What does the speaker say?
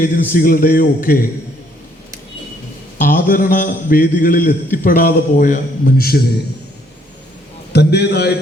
ഏജൻസികളുടെയോ ഒക്കെ ആദരണ വേദികളിൽ എത്തിപ്പെടാതെ പോയ മനുഷ്യരെ തന്റേതായ.